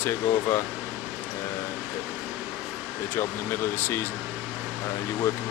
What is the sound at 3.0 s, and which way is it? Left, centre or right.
Speech, left.